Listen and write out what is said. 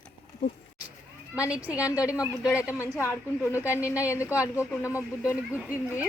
మా నిప్సి గాని తోటి మా బుడ్డోడు అయితే మంచిగా ఆడుకుంటుండు. కానీ నిన్న ఎందుకో అనుకోకుండా మా బుడ్డోని గుద్దింది.